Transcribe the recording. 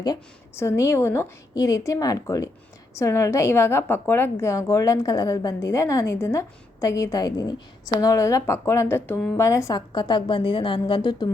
So ನೀವು ಈ ರೀತಿ ಮಾಡ್ಕೊಳ್ಳಿ. ಸೊ ನೋಡಿದ್ರೆ ಇವಾಗ ಪಕೋಡ ಗೋಲ್ಡನ್ ಕಲರಲ್ಲಿ ಬಂದಿದೆ. ನಾನು ಇದನ್ನು ತೆಗಿತಾ ಇದ್ದೀನಿ. ಸೊ ನೋಡಿದ್ರೆ ಪಕೋಡ ಅಂತೂ ತುಂಬಾ ಸಖತ್ತಾಗಿ ಬಂದಿದೆ. ನನಗಂತೂ ತುಂಬ.